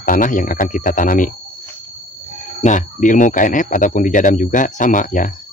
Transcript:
Tanah yang akan kita tanami. Nah, di ilmu KNF ataupun di Jadam juga sama ya.